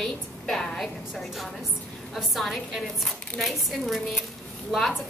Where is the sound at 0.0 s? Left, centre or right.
Centre.